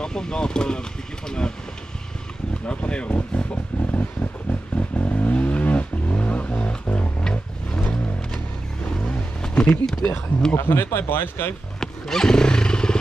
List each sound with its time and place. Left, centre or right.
0.0 s speech: centre
2.6 s speech: left
3.8 s vehicle: left
6.9 s music: left
8.8 s vehicle: left
9.4 s a sound: left
9.8 s speech: centre
10.6 s speech: left
11.8 s wild animals: centre